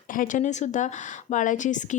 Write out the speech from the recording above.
ह्याच्याने सुद्धा बाळाची स्किन.